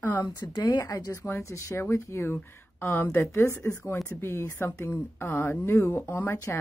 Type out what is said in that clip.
Today I just wanted to share with you that this is going to be something new on my channel.